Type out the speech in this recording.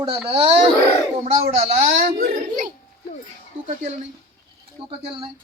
उडालं, कोंबडा उडाला. तू का केलं नाही? तू का केलं नाही?